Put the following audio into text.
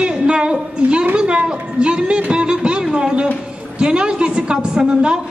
20/1 nolu genelgesi kapsamında.